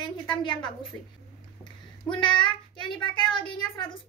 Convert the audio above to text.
Yang hitam dia nggak busui. Bunda, yang dipakai OD-nya 110.